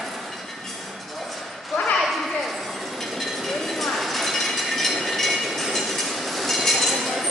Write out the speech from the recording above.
Go ahead, you can do. Do what you want.